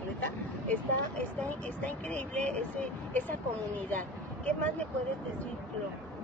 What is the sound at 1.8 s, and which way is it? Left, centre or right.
Speech, left.